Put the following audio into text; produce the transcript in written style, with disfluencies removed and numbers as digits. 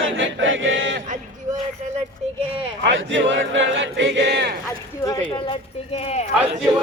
ನೆಟ್ಟಗೆ. ಅಜ್ಜಿ ಹೊರಟಲಟ್ಟಿಗೆ. ಅಜ್ಜಿ ಹೊರಟಳಟ್ಟಿಗೆ. ಅಜ್ಜಿ ಹೊರಟಲಟ್ಟಿಗೆ. ಅಜ್ಜಿ.